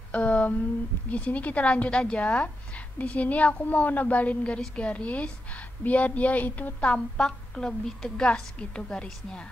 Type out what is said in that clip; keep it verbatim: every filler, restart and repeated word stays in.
Um, di sini kita lanjut aja. Di sini aku mau nebalin garis-garis biar dia itu tampak lebih tegas gitu garisnya.